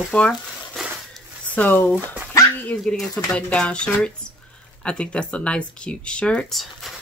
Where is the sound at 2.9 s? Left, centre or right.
Centre.